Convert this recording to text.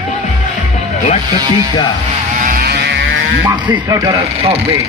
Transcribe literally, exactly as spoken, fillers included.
Leg ketiga masih saudara Taufik.